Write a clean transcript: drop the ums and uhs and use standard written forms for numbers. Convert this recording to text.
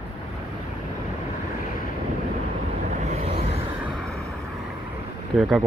Estoy acá con